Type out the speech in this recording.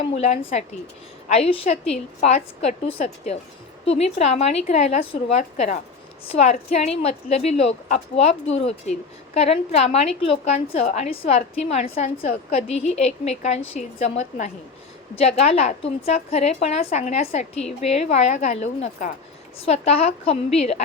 मुलांसाठी आयुष्यातील 5 कटू सत्य. तुम्ही प्रामाणिक राहायला सुरुवात करा. स्वार्थी आणि मतलबी लोक आपोआप दूर होतील, कारण प्रामाणिक लोकांचं आणि स्वार्थी माणसांचं कधीही एकमेकांशी जमत नाही. जगाला तुमचा खरेपणा सांगण्यासाठी वेळ वाया घालवू नका. स्वतः खंबीर.